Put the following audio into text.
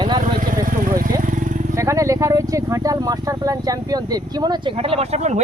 Banner রয়েছে, festoon রয়েছে, সেখানে লেখা রয়েছে ঘাটাল master plan champion দেব। কি মনে হচ্ছে, ঘাটালে মাস্টার প্ল্যান?